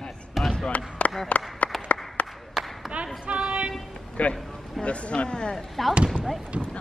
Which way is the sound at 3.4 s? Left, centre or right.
Centre.